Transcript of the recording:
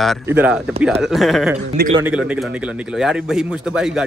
यार इधर आ, जब डाल। निकलो निकलो निकलो निकलो निकलो यार। भाई मुश्तबा।